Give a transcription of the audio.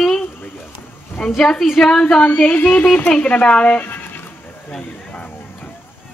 And Jesse Jones on Daisy, be thinking about it.